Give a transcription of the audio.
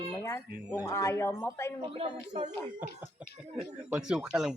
Mo yan. Kung ayaw mo, painumin kita ng suka. Pagsuka lang.